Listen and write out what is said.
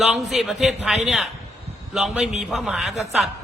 ลองสิประเทศไทยเนี่ย ลองไม่มีพระมหากษัตริย์